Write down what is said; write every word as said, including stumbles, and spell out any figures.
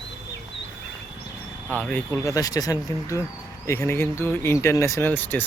আর এই কলকাতা স্টেশন কিন্তু এখানে কিন্তু ইন্টারন্যাশনাল স্টেশন।